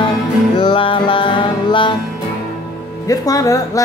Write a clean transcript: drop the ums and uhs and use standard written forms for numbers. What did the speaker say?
La, la, la. Dứt khoát rồi đó. La.